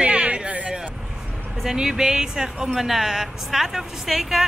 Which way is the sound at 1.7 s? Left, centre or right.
Centre.